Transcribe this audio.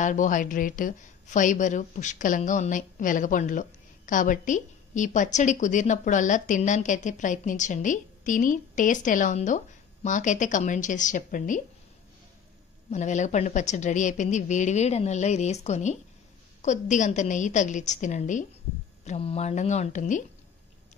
Carbohydrate, fibre పుష్కలంగా ఉన్నాయి వెలగపండులో. కాబట్టి ఈ పచ్చడి కుదిరినప్పుడల్లా తినడానికైతే ప్రయత్నించండి. తిని టేస్ట్ ఎలా ఉందో మాకైతే కమెంట్ చేసి చెప్పండి. మన వెలగపండు పచ్చడి రెడీ అయిపోయింది. వేడివేడి అన్నంలో ఇది వేసుకొని కొద్దిగంత నెయ్యి తగిలిచ్చి తినండి, బ్రహ్మాండంగా ఉంటుంది.